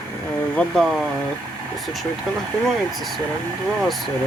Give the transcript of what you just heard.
Вода досить швидко нагрівається, 42, 40.